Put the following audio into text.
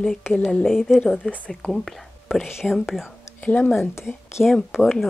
Que la ley de Herodes se cumpla. Por ejemplo, el amante, quien por lo